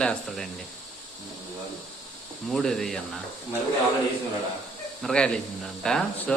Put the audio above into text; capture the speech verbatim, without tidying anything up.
వేస్తాడండి. మూడోది అన్న. మిరపకాయ ఆల్రెడీ వేసినాడా? మిరకాయలు వేసిందంట. సో.